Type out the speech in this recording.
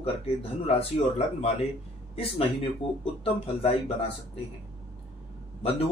करके धनु राशि और लग्न वाले इस महीने को उत्तम फलदायी बना सकते हैं। बंधुओं।